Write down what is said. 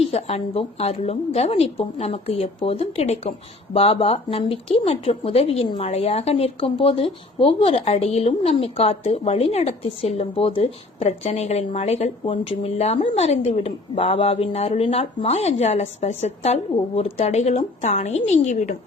அன்பும் அருளும் கவனிப்பும் நமக்கு எப்போதும் கிடைக்கும். பாபா நம்பிக்கை மற்றும் உதவியின் மலையாக நிற்கும் போது, ஒவ்வொரு அடியிலும் நம்மை காத்து வழி நடத்தி செல்லும் போது பிரச்சனைகளின் மலைகள் ஒன்றுமில்லாமல் மறைந்துவிடும். பாபாவின் அருளினால், மாயஜால ஸ்பர்சத்தால் ஒவ்வொரு தடைகளும் தானே நீங்கிவிடும்.